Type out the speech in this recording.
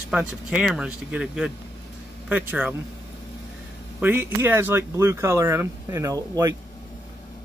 Expensive cameras to get a good picture of him. But he has like blue color in him, you know, white.